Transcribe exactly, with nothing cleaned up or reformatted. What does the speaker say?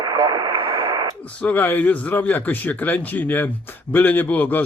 Słuchaj, zdrowie jakoś się kręci, nie? Byle nie było gorzej.